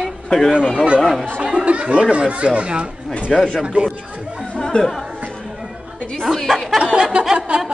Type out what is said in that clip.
Look at Emma, hold on. Look at myself. Yeah. My gosh, I'm gorgeous. Did you see?